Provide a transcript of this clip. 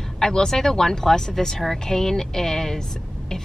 I will say the one plus of this hurricane is if